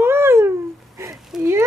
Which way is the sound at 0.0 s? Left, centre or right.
Right.